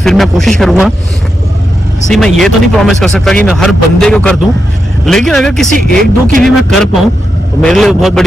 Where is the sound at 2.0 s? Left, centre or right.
Centre.